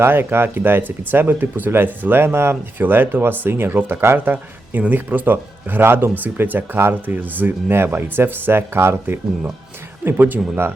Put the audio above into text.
Яка кидається під себе, типу з'являється зелена, фіолетова, синя, жовта карта, і на них просто градом сипляться карти з неба. І це все карти Уно. Ну і потім вона.